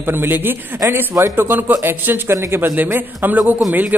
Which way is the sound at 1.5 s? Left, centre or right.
Right.